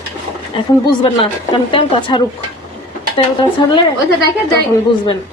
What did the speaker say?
এখন বুঝবেন না, কারণ তেলটা ছাড়ুক, তেলটা ছাড়লে তখন বুঝবেন।